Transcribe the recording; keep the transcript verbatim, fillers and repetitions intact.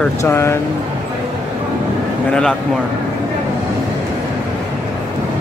Chan, and a lot more.